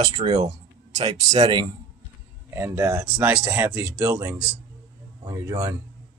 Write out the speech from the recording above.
Industrial type setting, and it's nice to have these buildings when you're doing